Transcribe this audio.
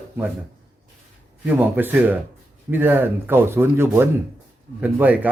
งวดน่ะ อยู่หม่องไปซื้อมีแต่90อยู่บนเพิ่นไว้กลับ